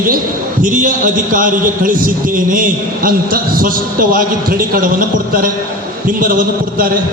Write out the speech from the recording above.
ಹಿರಿಯ ಅಧಿಕಾರಿಗೆ ಕಳಿಸಿದ್ದೇನೆ ಅಂತ ಸ್ಪಷ್ಟವಾಗಿ ದೃಢೀಕರಣವನ್ನು ಕೊಡ್ತಾರೆ, ಹಿಂಬರವನ್ನು ಕೊಡ್ತಾರೆ.